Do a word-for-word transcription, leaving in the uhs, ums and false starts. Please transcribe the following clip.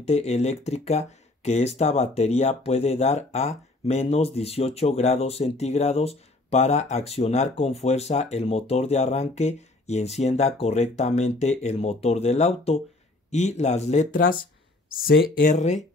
Eléctrica que esta batería puede dar a menos dieciocho grados centígrados para accionar con fuerza el motor de arranque y encienda correctamente el motor del auto. Y las letras C R.